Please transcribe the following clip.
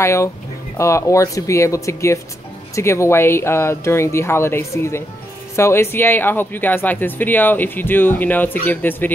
Or to be able to give away during the holiday season. So it's yay. I hope you guys like this video. If you do, you know to give this video